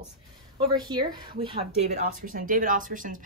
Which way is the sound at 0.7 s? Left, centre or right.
Centre.